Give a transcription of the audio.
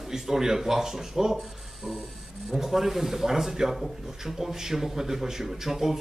ისტორია გვახსოვს, ხო? მომხმარებელი და პარაზიტი არ ყოფილვარ. ჩვენ ყოველთვის შემოქმედებაში ვართ, ჩვენ ყოველთვის.